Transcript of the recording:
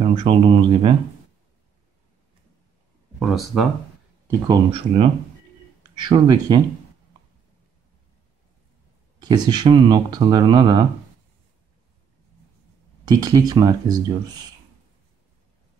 Görmüş olduğumuz gibi burası da dik olmuş oluyor. Şuradaki kesişim noktalarına da diklik merkezi diyoruz.